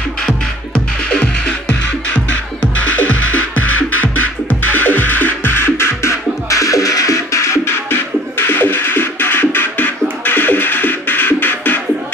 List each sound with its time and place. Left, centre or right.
0.7 s music: centre; by 6.1 s left
6.5 s music: left